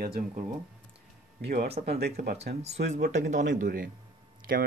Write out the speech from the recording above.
Zoom করব। Viewers, আপনারা দেখতে পাচ্ছেন সুইচ বোর্ডটা কিন্তু অনেক দূরে। ক্যামেরা।